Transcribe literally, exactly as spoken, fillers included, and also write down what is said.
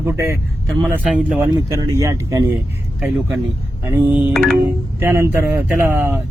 कुठे आहे? तर मला सांगितलं वाल्मिक कराड या ठिकाणी आहे काही लोकांनी. आणि त्यानंतर त्याला.